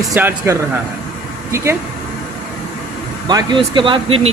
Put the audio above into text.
Discharge कर रहा है, ठीक है। बाकी उसके बाद फिर।